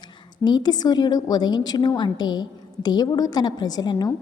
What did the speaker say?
నీతి సూర్యుడు ఉదయించును అంటే దేవుడు తన ప్రజలను.